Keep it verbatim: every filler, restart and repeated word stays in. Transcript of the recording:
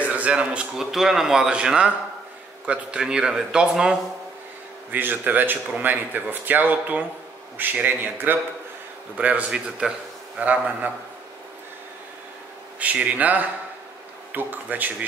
Изразена мускулатура на млада жена, която тренира редовно. Виждате вече промените в тялото, уширения гръб, добре развитата раменна ширина. Тук вече виждате.